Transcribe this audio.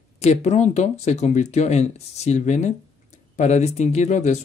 Que pronto se convirtió en Sylvaneth para distinguirlo de su